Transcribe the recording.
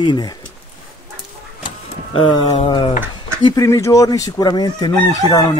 I primi giorni sicuramente non usciranno.